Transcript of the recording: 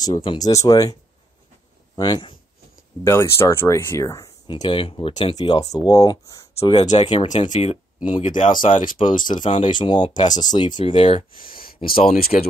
Sewer comes this way, right? Belly starts right here. Okay, we're 10 feet off the wall. So we got a jackhammer 10 feet. When we get the outside exposed to the foundation wall, pass a sleeve through there, install a new schedule.